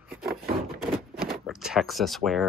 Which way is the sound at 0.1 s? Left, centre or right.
Centre.